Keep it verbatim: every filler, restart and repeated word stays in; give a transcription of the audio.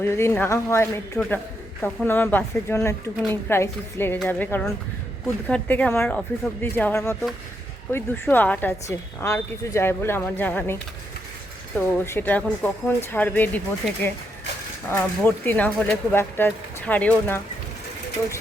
যদি না হয় মেট্রোটা, তখন আমার বাসের জন্য একটুখানি ক্রাইসিস লেগে যাবে, কারণ কুদঘাট থেকে আমার অফিস অবধি যাওয়ার মতো ওই দুশো আট আছে, আর কিছু যায় বলে আমার জানা নেই। তো সেটা এখন কখন ছাড়বে ডিপো থেকে, ভর্তি না হলে খুব একটা ছাড়েও না। তো।